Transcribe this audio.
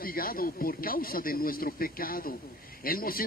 Castigado por causa de nuestro pecado. Él nos